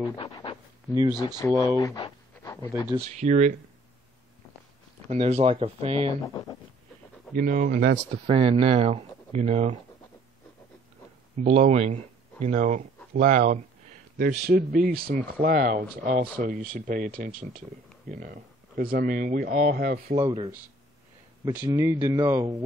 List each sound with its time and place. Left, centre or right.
0.0 s a sound: centre
0.8 s speech: centre
1.4 s speech: centre
1.8 s a sound: centre
3.1 s speech: right
5.0 s speech: right
6.2 s a sound: centre
7.3 s speech: right
11.3 s speech: right
21.5 s speech: centre